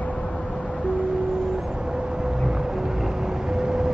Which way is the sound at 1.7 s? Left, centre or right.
Right.